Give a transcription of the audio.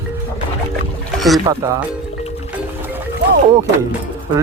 1바다. 오케이.